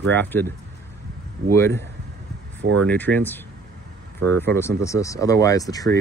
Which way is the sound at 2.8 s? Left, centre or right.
Centre.